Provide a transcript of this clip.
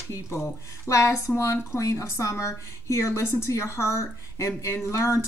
People. Last one, Queen of Summer here. Listen to your heart and learn.